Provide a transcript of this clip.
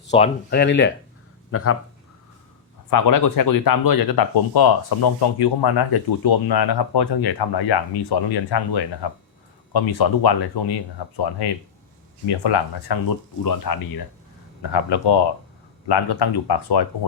สอนแค่นี้แหละ นะครับ ฝากกดไลค์กดแชร์กดติดตามด้วยอยากจะตัดผมก็สำรองจองคิวเข้ามานะอย่าจู่โจมมานะครับเพราะช่างใหญ่ทำหลายอย่างมีสอนนักเรียนช่างด้วยนะครับ ก็มีสอนทุกวันเลยช่วงนี้นะครับ สอนให้ เมียฝรั่งนะช่างนุชอุดรธานีนะครับ แล้วก็ ร้านก็ตั้งอยู่ปากซอยพหล